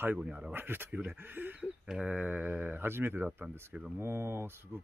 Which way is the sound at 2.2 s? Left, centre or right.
Right.